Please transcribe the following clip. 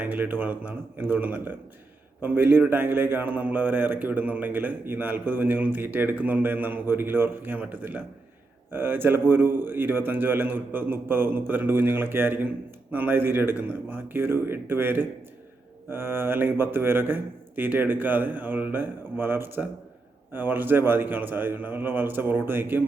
ടാങ്കിലിട്ട് വളർത്തുന്നതാണ് എന്തുകൊണ്ടും നല്ലത്. അപ്പം വലിയൊരു ടാങ്കിലേക്കാണ് നമ്മളവരെ ഇറക്കി വിടുന്നുണ്ടെങ്കിൽ ഈ 40 കുഞ്ഞുങ്ങളും തീറ്റ എടുക്കുന്നുണ്ട് എന്ന് നമുക്ക് ഒരിക്കലും ഉറപ്പിക്കാൻ പറ്റത്തില്ല. ചിലപ്പോൾ ഒരു 25 അല്ലെങ്കിൽ 30 32 കുഞ്ഞുങ്ങളൊക്കെ ആയിരിക്കും നന്നായി തീറ്റ എടുക്കുന്നത്. ബാക്കിയൊരു 8 പേര് അല്ലെങ്കിൽ 10 പേരൊക്കെ തീറ്റ എടുക്കാതെ അവരുടെ വളർച്ചയെ ബാധിക്കാനുള്ള സാധ്യതയുണ്ട്. അവരുടെ വളർച്ച പുറകോട്ട് നിൽക്കും.